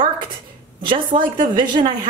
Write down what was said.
Worked just like the vision I